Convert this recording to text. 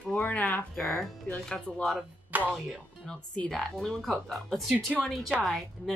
Before and after. I feel like that's a lot of volume. I don't see that. Only one coat though. Let's do two on each eye and then